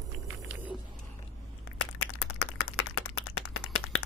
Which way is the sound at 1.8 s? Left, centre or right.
Left.